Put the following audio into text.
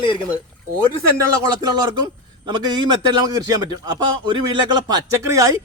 ഇരിക്കുന്നത്. ഒരു സെന്റുള്ള കുളത്തിലുള്ളവർക്കും നമുക്ക് ഈ മെത്തേഡിൽ നമുക്ക് കൃഷി ചെയ്യാൻ പറ്റും. അപ്പോൾ ഒരു വീട്ടിലേക്കുള്ള പച്ചക്കറിയായി.